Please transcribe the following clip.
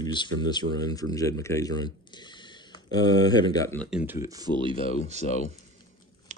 From this run, from Jed MacKay's run. Haven't gotten into it fully, though, so.